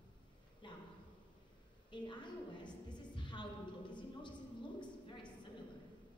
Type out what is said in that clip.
Now, in iOS, this is how it would look. As you notice, it looks very similar.